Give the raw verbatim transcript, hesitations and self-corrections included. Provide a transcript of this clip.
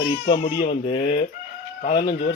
இப்போ முடிய வந்து பதினஞ்சு வருஷம்.